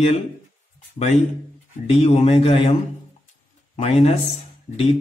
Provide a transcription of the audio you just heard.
L by d omega m minus dt.